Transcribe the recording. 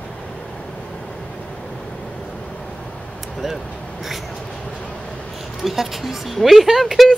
Hello. We have koozies. We have koozies.